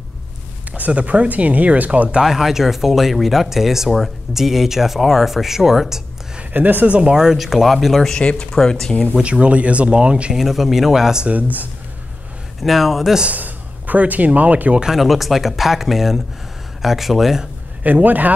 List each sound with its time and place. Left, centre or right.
0.7 s speech: right
2.2 s speech: centre
6.5 s speech: right
7.0 s speech: centre
8.2 s speech: left
8.5 s speech: centre
9.2 s speech: right
10.3 s speech: centre
11.2 s speech: right
12.6 s speech: centre
13.3 s speech: right
15.0 s speech: centre
18.0 s speech: right